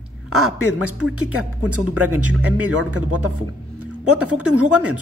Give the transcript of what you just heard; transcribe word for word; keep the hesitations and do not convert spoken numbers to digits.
Ah, Pedro, mas por que que a condição do Bragantino é melhor do que a do Botafogo? O Botafogo tem um jogo a menos.